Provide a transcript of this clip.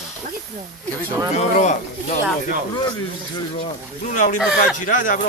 Ma che prova? Capito? Dobbiamo provare. No, no, no. Bruno, vogliamo fare girata.